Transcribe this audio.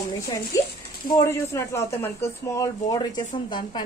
Combination కి border చూసినట్లయితే మనకు స్మాల్ బోర్డర్ ఇచ్చేసాం. దానిపైన.